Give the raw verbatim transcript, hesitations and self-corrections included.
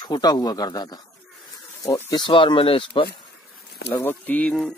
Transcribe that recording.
छोटा हुआ करता था और इस बार मैंने इस पर लगभग तीन।